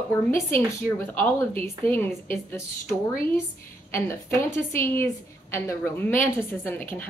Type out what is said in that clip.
What we're missing here with all of these things is the stories and the fantasies and the romanticism that can